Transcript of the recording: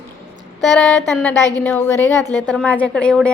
तर त्यांना दागिने वगैरे घातले. तर माझ्याकडे एवढे.